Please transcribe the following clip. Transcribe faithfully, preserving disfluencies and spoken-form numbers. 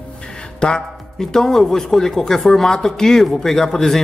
Tá? Então eu vou escolher qualquer formato aqui, eu vou pegar, por exemplo,